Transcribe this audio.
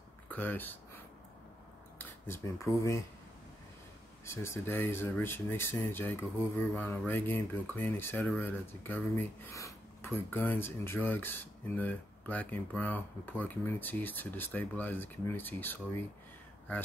Because it's been proven since the days of Richard Nixon, J. Edgar Hoover, Ronald Reagan, Bill Clinton, etc., that the government put guns and drugs in the black and brown and poor communities to destabilize the community. So we